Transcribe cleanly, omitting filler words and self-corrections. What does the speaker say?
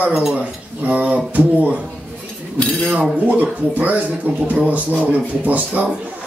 Правила по временам года, по праздникам, по православным, по постам.